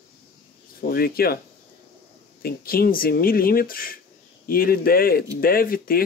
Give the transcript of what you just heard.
Se for ver aqui, ó, tem 15 milímetros e ele deve ter